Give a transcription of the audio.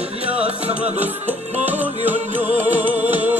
Ja sam mladost poklonio njoj.